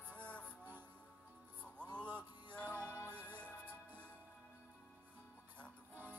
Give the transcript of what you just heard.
Halfway. If I'm unlucky, I only have today. What kind of